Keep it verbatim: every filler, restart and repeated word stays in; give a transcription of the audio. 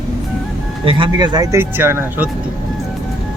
এখান থেকে যাইতে ইচ্ছা হয় না সত্যি।